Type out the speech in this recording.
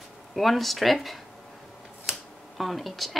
One strip on each